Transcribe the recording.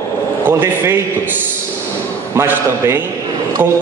Com defeitos, mas também com